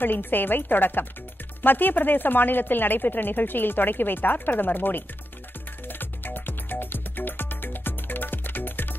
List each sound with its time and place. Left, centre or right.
0.0 s speech: left
5.9 s music: left